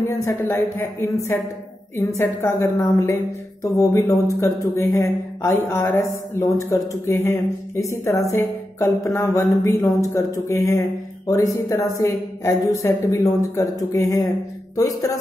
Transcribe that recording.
Indian satellite है इनसेट का अगर नाम लें तो वो भी लॉन्च कर चुके हैं, IRS launch कर चुके हैं। इसी तरह से कल्पना 1 भी लॉन्च कर चुके हैं और इसी तरह से एजुसेट भी लॉन्च कर चुके हैं। तो इस तरह।